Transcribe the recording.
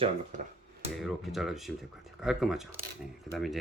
완벽하다. 예, 이렇게 잘라주시면 될 것 같아요. 깔끔하죠. 예, 그 다음에 이제.